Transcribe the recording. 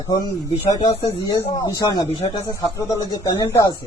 এখন বিষয়টা হচ্ছে জিএস বিষয় না, বিষয়টা হচ্ছে ছাত্র দলের যে প্যানেলটা আছে।